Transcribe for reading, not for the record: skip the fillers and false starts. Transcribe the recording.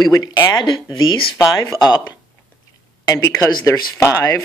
We would add these 5 up, and because there's 5,